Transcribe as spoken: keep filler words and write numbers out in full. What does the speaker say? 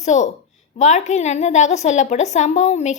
So வாழ்க்கையில் நடந்ததாக சொல்லப்படும் சம்பவம் மிக.